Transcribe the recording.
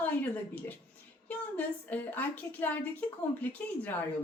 Ayrılabilir. Yalnız erkeklerdeki komplike idrar yolu